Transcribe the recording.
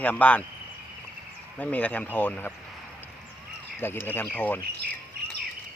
ทียมบ้าน ไม่มีกระเทียมโทนนะครับ อยากกินกระเทียมโทน